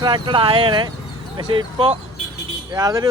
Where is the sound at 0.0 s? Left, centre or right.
Centre.